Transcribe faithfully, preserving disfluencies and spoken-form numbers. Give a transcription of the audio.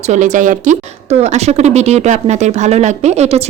চলে যায় আর কি। তো আশা করি ভিডিওটা আপনাদের ভালো লাগবে। এটা।